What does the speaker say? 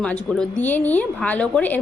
মাছগুলো দিয়ে নিয়ে ভালো করে এর